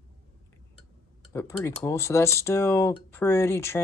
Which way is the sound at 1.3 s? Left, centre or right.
Centre.